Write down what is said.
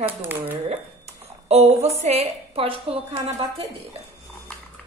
Ou você pode colocar na batedeira.